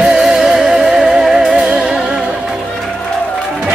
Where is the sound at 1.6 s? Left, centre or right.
Centre.